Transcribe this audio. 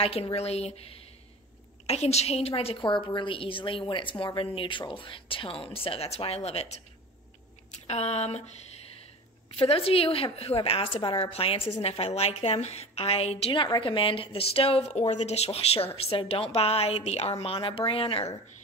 I can change my decor up really easily when it's more of a neutral tone. So that's why I love it. For those of you who have asked about our appliances and if I like them, I do not recommend the stove or the dishwasher. So don't buy the Armana brand, or